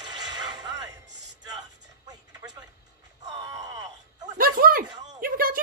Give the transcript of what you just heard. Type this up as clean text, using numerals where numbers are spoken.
I am stuffed. Wait, where's my... Oh, I left That's right! You forgot your